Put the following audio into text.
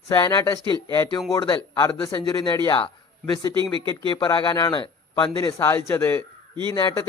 സേനാ ടെസ്റ്റിൽ ഏറ്റവും കൂടുതൽ അർദ്ധ സെഞ്ചുറി നേടിയ വിസിറ്റിംഗ് വിക്കറ്റ് കീപ്പറാകാനാണ് പന്തിന് സാധിച്ചത്. ഈ നേട്ടത്തിൽ.